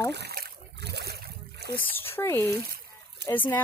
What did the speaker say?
This tree is now